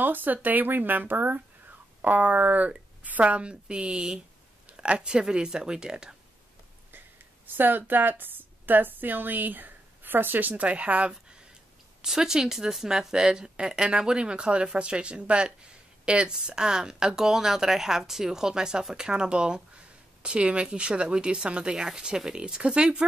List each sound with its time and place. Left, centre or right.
0.0 s a woman's voice: right; by 6.1 s centre
7.4 s a woman's voice: right
12.0 s speech: centre